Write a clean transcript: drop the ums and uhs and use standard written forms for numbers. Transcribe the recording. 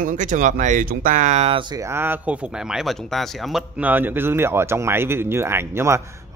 Những cái trường hợp này chúng ta sẽ khôi phục lại máy và chúng ta sẽ mất những cái dữ liệu ở trong máy, ví dụ như ảnh. Nhưng mà.